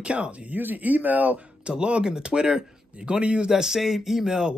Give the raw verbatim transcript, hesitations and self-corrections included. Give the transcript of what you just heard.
Accounts. You use your email to log into Twitter. You're gonna use that same email.